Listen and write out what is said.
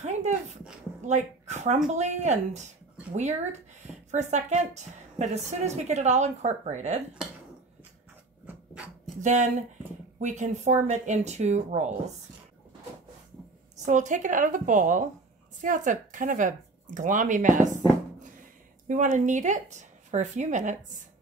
Kind of like crumbly and weird for a second, but as soon as we get it all incorporated, then we can form it into rolls. So we'll take it out of the bowl. See how it's a kind of a glommy mess. We want to knead it for a few minutes.